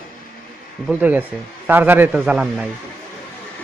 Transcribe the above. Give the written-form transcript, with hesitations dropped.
বলতে গেছে চার্জারে তো জ্বালান নাই।